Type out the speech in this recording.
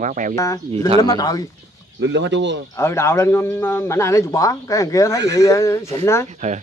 Mèo gì linh lắm á trời. Linh lắm hả chú? Ừ, đào lên mà này nó chụp bỏ, cái thằng kia thấy vậy xịn á.